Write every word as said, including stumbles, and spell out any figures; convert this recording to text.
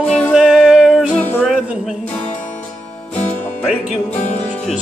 As there's a breath in me, I'll make yours just.